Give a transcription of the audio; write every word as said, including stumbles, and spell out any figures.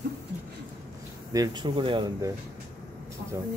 내일 출근해야 하는데 진짜.